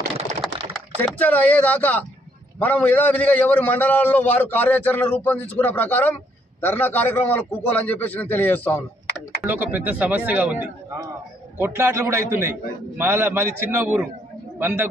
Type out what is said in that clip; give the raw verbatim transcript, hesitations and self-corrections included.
చర్చలు అయ్యేదాకా మనం యథావిధిగా ఎవరి మండలాల్లో వారు కార్యాచరణ రూపొందించుకున్న ప్రకారం ధర్నా కార్యక్రమాలు కూకోవాలని చెప్పేసి నేను తెలియజేస్తా ఉన్నాను. ఒక పెద్ద సమస్యగా ఉంది, కొట్లాటలు కూడా అవుతున్నాయి. మాలా మాది చిన్న ఊరు, వంద.